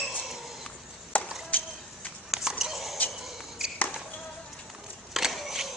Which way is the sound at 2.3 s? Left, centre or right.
Centre.